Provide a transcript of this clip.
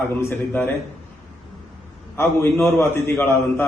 ಆಗಮಿಸಲಿದ್ದಾರೆ. ಹಾಗೂ ಇನ್ನೋರ್ವ ಅತಿಥಿಗಳಾದಂಥ.